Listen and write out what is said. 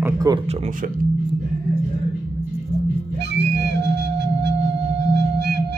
O kurczę, muszę.